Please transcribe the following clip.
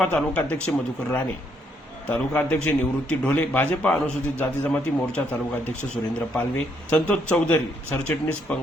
तालुकाध्यक्ष मधुकर राणे, तालुका अध्यक्ष निवृत्ती ढोले, भाजपा अनुसूचित जाती जमाती मोर्चा तालुका अध्यक्ष सुरेंद्र पालवे, संतोष चौधरी, सरचिटणीस.